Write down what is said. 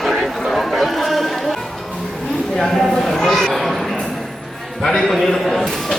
गाडी.